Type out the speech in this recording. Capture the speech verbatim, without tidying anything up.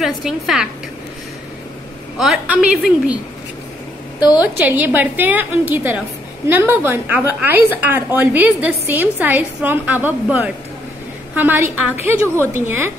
Interesting fact और amazing भी। तो चलिए बढ़ते हैं उनकी तरफ। Number one, our eyes are always the same size from our birth. हमारी आंखें जो होती हैं।